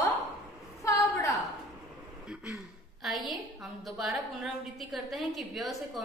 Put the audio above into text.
फावड़ा। आइए हम दोबारा पुनरावृत्ति करते हैं कि व्य से कौन।